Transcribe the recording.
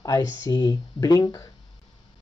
I see blink.